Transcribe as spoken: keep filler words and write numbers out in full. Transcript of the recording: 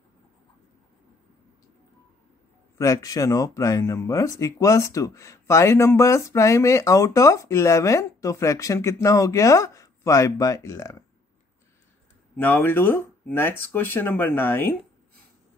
Fraction of prime numbers equals to five numbers prime है out of eleven, तो fraction कितना हो गया five by eleven. Now we'll do next question number nine.